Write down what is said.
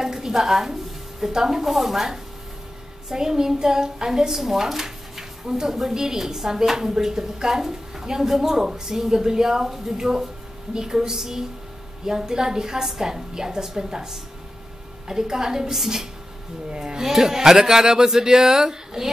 Ketibaan tetamu kehormat, saya minta anda semua untuk berdiri sambil memberi tepukan yang gemuruh sehingga beliau duduk di kerusi yang telah dikhaskan di atas pentas. Adakah anda bersedia? Yeah. Adakah anda bersedia?